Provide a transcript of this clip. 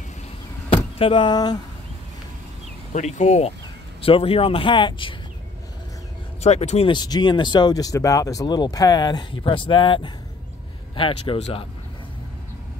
Ta-da! Pretty cool. So over here on the hatch, it's right between this G and this O just about. There's a little pad. You press that, the hatch goes up.